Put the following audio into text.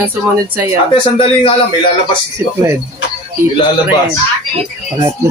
Sumunod sa'yo. Ate, sandali nga lang, may lalabas. Si Fred. May lalabas. Pangatlo.